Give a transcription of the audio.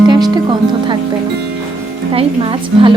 আষ্টে গন্ধ থাকবে না। তাই মাছ ভালো।